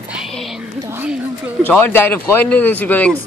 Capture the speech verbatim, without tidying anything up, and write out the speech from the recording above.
John, deine Freundin ist übrigens.